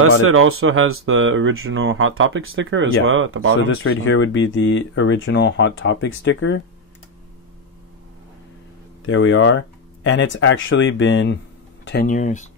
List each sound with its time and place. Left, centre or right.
0.2 s speech: right
3.6 s speech: left
9.0 s speech: left